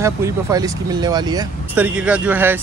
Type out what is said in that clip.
है पूरी प्रोफाइल इसकी मिलने वाली है। इस तरीके का जो है।